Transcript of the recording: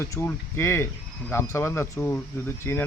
চুর কে, গামছা বান্ধা চোর যদি চিনেন।